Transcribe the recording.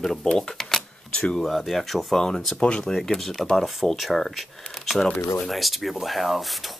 Bit of bulk to the actual phone, and supposedly it gives it about a full charge. So that'll be really nice to be able to have.